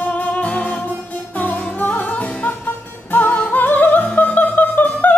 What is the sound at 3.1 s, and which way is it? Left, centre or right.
Music, left.